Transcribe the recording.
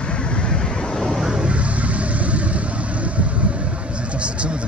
Is it just the two of them?